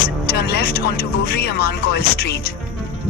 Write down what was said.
Turn left onto Gowri Amman Koil Street.